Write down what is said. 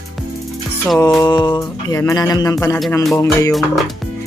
So, ayan, mananamnam pa natin ng bongga yung